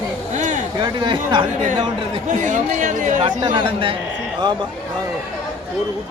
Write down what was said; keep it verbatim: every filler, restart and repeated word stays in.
கேட்டு அதுக்கு என்ன பண்றது? கட்ட நடந்தேன். ஆமா, ஒரு.